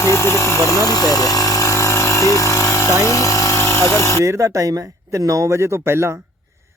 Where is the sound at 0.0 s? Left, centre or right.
Left.